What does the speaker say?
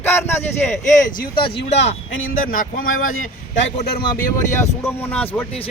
પ્રકારના જે છે એ જીવતા જીવડા એની અંદર નાખવામાં આવ્યા છે. ટાઇકોડર્મા, બેવરિયા, સુડોમોનાસ,.